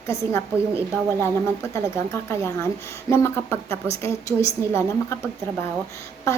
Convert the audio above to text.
Kasi nga po yung iba wala naman po talagang kakayahan na makapagtapos, kaya choice nila na makapagtrabaho.